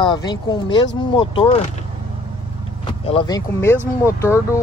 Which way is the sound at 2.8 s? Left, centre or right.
Centre.